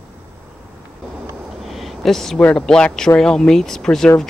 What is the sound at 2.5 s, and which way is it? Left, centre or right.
Speech, centre.